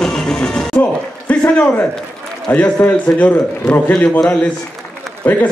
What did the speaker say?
Sí, señor. Allá está el señor Rogelio Morales. Venga.